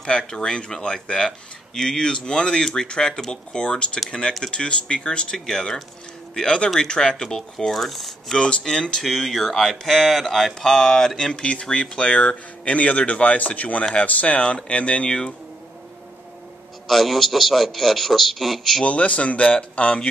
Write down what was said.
Compact arrangement like that. You use one of these retractable cords to connect the two speakers together. The other retractable cord goes into your iPad, iPod, MP3 player, any other device that you want to have sound, and then you I use this iPad for speech. Will listen that you